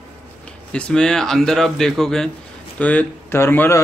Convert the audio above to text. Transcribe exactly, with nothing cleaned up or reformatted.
इसमें अंदर आप देखोगे तो ये थर्मल।